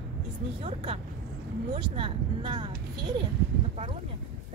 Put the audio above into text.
Из Нью-Йорка можно на ферри, на пароме.